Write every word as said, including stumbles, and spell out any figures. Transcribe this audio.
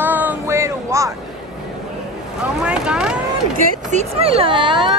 Long way to walk. Oh my God, good seats, my love.